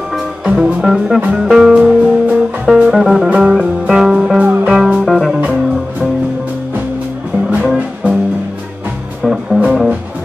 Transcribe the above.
(no speech)